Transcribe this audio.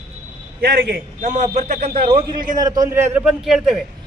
ಯಾರಿಗೆ ನಮ್ಮ ಬರ್ತಕ್ಕಂಥ ರೋಗಿಗಳಿಗೆ ಏನಾದ್ರು ತೊಂದರೆ ಆದರೆ ಬಂದು ಕೇಳ್ತೇವೆ.